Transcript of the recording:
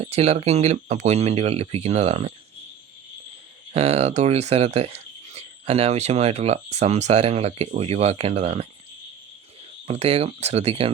ചിലർക്കെങ്കിലും അപ്പോയിൻമെൻറ്റുകൾ ലഭിക്കുന്നതാണ്. തൊഴിൽ സ്ഥലത്തെ അനാവശ്യമായിട്ടുള്ള സംസാരങ്ങളൊക്കെ ഒഴിവാക്കേണ്ടതാണ്. പ്രത്യേകം ശ്രദ്ധിക്കേണ്ട.